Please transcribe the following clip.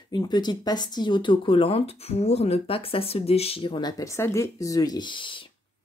Une petite pastille autocollante pour ne pas que ça se déchire. On appelle ça des œillets.